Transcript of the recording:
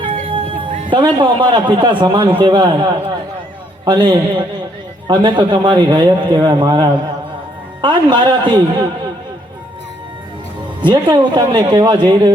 તમે તો અમારા પિતા સમાન કહેવાય અને અમે તો તમારી રયત કહેવાય મહારાજ. આજ મારાથી જે કંઈ હું તમને કહેવા જઈ રહ્યો.